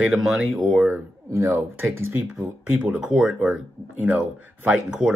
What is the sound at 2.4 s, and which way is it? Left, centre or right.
Speech, right.